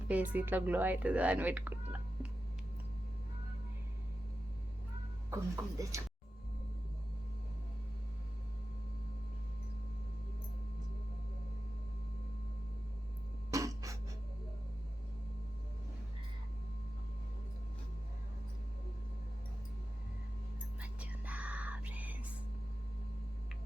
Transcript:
Face ఇట్లా glow అవుతుంది అని పెట్టుకుంటున్నా. కుంకుమ తెచ్చు. మంచిగా ఉందా ఫ్రెండ్స్?